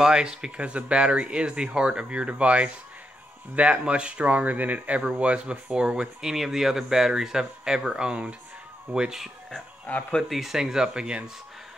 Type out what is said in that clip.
Device, because the battery is the heart of your device, that much stronger than it ever was before with any of the other batteries I've ever owned, which I put these things up against.